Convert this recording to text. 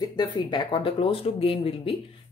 With the feedback, or the closed loop gain will be